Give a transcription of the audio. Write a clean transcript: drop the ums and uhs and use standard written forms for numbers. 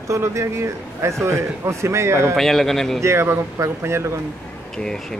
Todos los días aquí, a eso de 11:30. Para acompañarlo con el... Llega para acompañarlo con... Qué genial.